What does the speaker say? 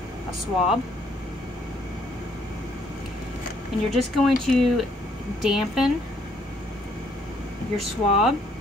A swab. And you're just going to dampen your swab.